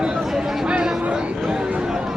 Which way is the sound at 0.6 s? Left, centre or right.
Right.